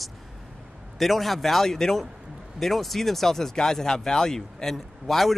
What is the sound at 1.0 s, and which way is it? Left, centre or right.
Speech, centre.